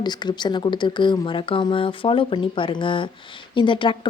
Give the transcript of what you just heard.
டிஸ்கிரிப்ஷனில் கொடுத்துருக்கு, மறக்காமல் ஃபாலோ பண்ணி பாருங்கள். இந்த டிராக்டர்.